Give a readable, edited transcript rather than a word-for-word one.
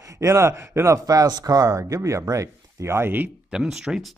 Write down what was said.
In a fast car. Give me a break. The i8 demonstrates